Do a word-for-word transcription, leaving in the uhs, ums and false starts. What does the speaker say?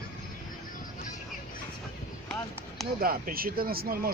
Ну да, при четырнадцать ноль можно.